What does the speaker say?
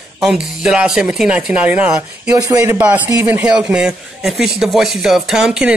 On July 17, 1999. Illustrated by Stephen Helgman and features the voices of Tom Kenny.